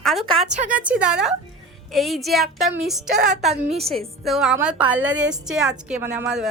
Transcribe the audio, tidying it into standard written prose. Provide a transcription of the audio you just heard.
আরও কাছাকাছি দাঁড়াও। এই যে একটা মিস্টার আর তার মিসেস, তো আমার পার্লারে এসছে আজকে, মানে আমার।